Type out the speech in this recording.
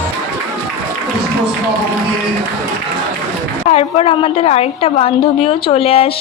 পুষ্পস্তবক দিয়ে। তারপর আমাদের আরেকটা বান্ধবীও চলে আসে।